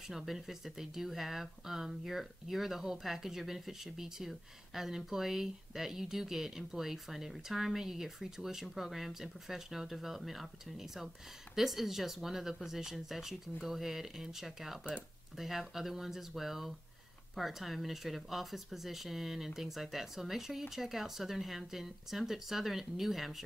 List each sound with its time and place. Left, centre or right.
0.1 s speech: centre